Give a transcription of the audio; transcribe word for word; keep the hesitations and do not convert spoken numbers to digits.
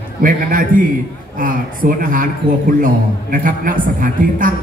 แวะกันได้ที่ สวนอาหารครัวคุณหล่อนะครับณสถานที่ตั้ง